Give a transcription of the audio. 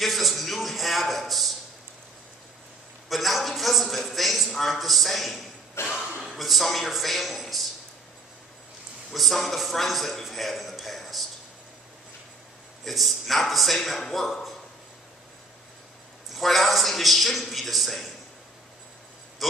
Gives us new habits. But now because of it, things aren't the same with some of your families, with some of the friends that you've had in the past. It's not the same at work. And quite honestly, it shouldn't be the same.